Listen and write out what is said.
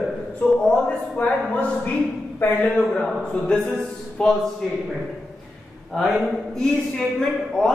So all the square must be parallelogram. So this is false statement. In E statement, all